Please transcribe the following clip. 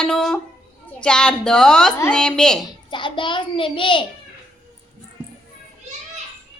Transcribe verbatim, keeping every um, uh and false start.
ચાર દસ ને બે. ચાર દસ ને બે.